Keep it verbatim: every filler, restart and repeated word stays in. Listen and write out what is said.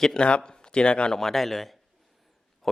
คิดนะครับ จินตนาการออกมาได้เลย